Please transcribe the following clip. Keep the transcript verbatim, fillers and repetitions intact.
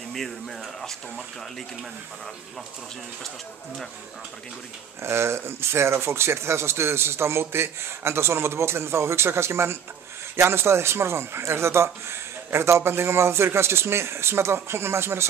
Því miður með allt of marga lykilmenn bara langt frá sínu besta sko. Í dag, það bara gengur ekki. Eh, Þegar að fólk sér þessa stöðu sem sagt á móti, enda svona á móti bollanum, þá hugsa kannski menn Janus Daði Smárason. Er þetta, er þetta ábending um að það þurfi kannski að smi, smella hópnum aðeins meira?